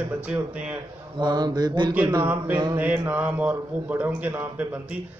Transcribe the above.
बच्चे होते हैं, उनके नाम पे नए नाम और वो बड़ों के नाम पे बनती।